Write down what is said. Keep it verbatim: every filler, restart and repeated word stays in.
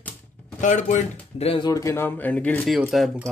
Third point ड्रेनजोड के नाम and guilty होता है।